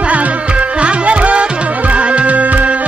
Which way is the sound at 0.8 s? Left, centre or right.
Right.